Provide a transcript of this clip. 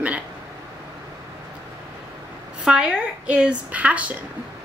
Minute. Fire is passion.